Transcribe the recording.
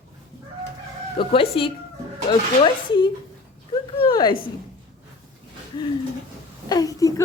Кокосик, кокосик, кокосик. Ах ти.